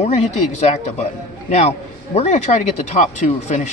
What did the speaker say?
We're going to hit the Exacta button. Now, we're going to try to get the top two finishes.